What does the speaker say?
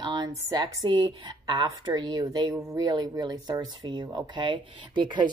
Unsexy after you. They really, really thirst for you, okay? Because